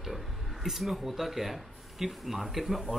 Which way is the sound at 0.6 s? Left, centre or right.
Centre.